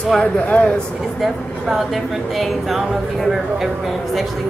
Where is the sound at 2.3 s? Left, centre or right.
Centre.